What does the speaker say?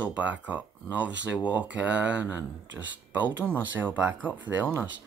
Back up, and obviously walking and just building myself back up for the illness.